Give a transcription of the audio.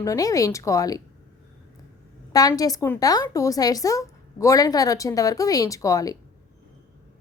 వేయించుకోవాలి. టర్న్ చేసుకుంటా 2 sides golden colour వచ్చేంత వరకు వేయించుకోవాలి.